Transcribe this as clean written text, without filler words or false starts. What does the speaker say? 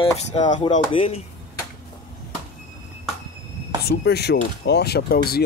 A rural dele. Super show. Ó, chapéuzinho.